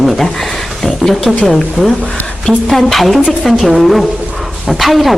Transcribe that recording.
네, 이렇게 되어 있고요. 비슷한 밝은 색상 계열로 타일하고.